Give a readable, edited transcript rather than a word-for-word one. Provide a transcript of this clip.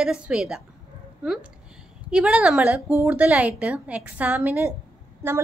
സ്വേദ. ഇവിടെ നമ്മൾ കൂടുതലായിട്ട് എക്സാമിന് നമ്മൾ